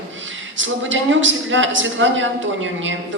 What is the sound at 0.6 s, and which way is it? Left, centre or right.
A man's voice, right.